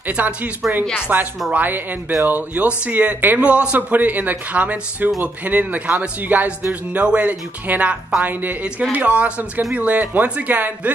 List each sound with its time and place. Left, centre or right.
0.1 s a woman's voice: right